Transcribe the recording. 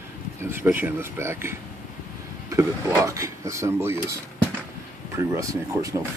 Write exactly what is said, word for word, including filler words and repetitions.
And especially on this back pivot block assembly is pretty rusty. Of course, no